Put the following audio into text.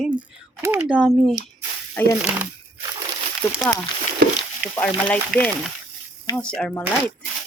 Oh, ang dami. Ayan, oh. Ito pa. Ito pa, Armalite din. Oh, si Armalite.